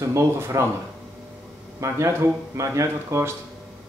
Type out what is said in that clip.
Te mogen veranderen. Maakt niet uit hoe, maakt niet uit wat het kost.